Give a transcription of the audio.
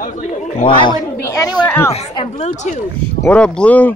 Wow. I wouldn't be anywhere else. And Blue too. What up, Blue?